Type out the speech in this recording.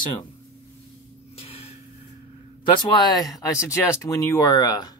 Soon. That's why I suggest when you are